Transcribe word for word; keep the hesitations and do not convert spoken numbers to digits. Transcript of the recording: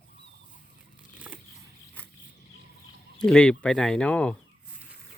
รีบไปไหนเนาะ?